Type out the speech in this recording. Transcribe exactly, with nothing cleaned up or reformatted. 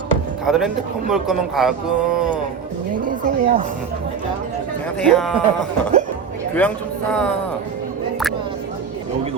다들 핸드폰 볼 거면 가고. 안녕히 계세요. 안녕하세요. 교양 좀 싸. 여기는.